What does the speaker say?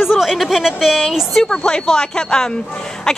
His little independent thing. He's super playful. I kept